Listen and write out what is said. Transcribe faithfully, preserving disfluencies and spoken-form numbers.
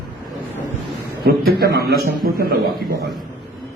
প্রত্যেকটা মামলা সম্পর্কে আমরা ওয়াকিবহাল।